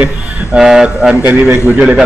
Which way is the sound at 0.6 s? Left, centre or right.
Centre.